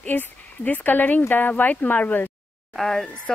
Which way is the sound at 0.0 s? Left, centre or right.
Left.